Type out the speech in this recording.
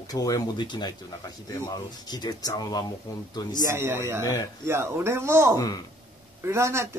共演もできないっていう、なんか秀丸、秀ちゃんはもう本当にすごいね。いやいやいや、いや、俺も、占って。